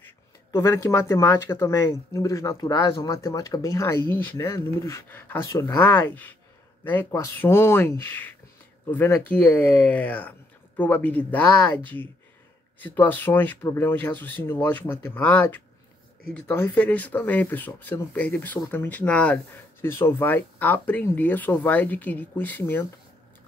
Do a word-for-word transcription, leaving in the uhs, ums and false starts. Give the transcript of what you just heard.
Tô vendo aqui matemática também, números naturais, uma matemática bem raiz, né? Números racionais, né? Equações. Tô vendo aqui é, probabilidade, situações, problemas de raciocínio lógico matemático. Edital referência também, pessoal. Você não perde absolutamente nada. Você só vai aprender, só vai adquirir conhecimento.